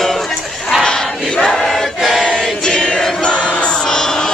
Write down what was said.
Happy birthday, dear Mom.